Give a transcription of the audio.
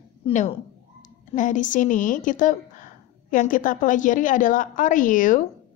No. Nah, di sini yang kita pelajari adalah are you.